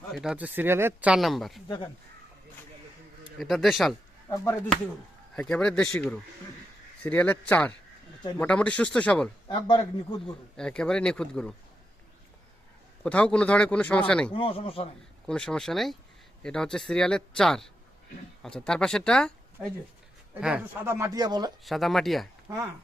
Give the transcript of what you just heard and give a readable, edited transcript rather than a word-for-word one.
এটা হচ্ছে সিরিয়ালের 4 নাম্বার। দেখেন। এটা দেশাল। একবারে দেশি গরু। একেবারে দেশি গরু। সিরিয়ালের 4, মোটামুটি সুস্থ সবল। একবারে নিখুঁত গরু। একেবারে নিখুঁত গরু, কোথাও কোনো ধরনের কোনো সমস্যা নেই। কোনো সমস্যা নেই। কোনো সমস্যা নেই। এটা হচ্ছে সিরিয়ালের 4। আচ্ছা, তার পাশেরটা? এই যে, এটা হ্যাঁ। একটু সাদা মাটিয়া বলে। সাদা মাটিয়া। হ্যাঁ।